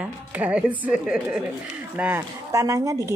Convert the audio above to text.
Guys. Nah, tanahnya di